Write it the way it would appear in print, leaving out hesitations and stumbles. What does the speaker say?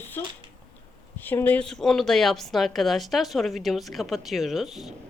Yusuf. Şimdi Yusuf onu da yapsın arkadaşlar. Sonra videomuzu kapatıyoruz.